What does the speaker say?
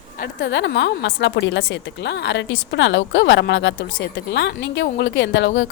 அடுத்ததாக நம்ம மசாலா பொடியெல்லாம் சேர்த்துக்கலாம். அரை டீஸ்பூன் அளவுக்கு வரமிளகாத்தூள் சேர்த்துக்கலாம். நீங்கள் உங்களுக்கு எந்த அளவுக்கு